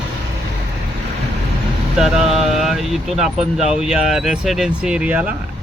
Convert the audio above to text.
तर इथून आपण जाऊया रेसिडेन्सी एरियाला.